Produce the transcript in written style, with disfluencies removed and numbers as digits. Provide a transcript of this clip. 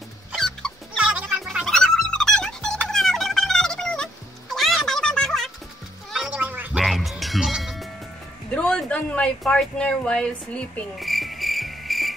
Round 2. Drooled on my partner while sleeping.